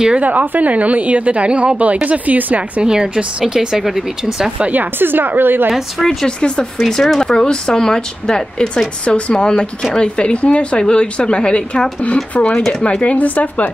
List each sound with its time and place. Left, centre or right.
0.2 s a woman's voice: right
2.8 s speech: right
3.7 s speech: centre
4.7 s a woman's voice: right
5.7 s speech: centre
6.2 s speech: left
6.9 s speech: centre; by 11.8 s left
12.3 s speech: left